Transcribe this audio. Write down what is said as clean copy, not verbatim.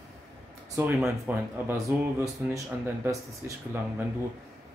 Sorry, mein Freund, aber so wirst du nicht an dein bestes Ich gelangen, wenn du